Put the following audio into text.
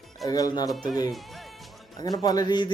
നടത്തുകയും അങ്ങനെ പല.